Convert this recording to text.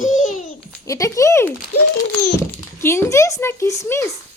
এটা কি কিনজিস না কিশমিশ?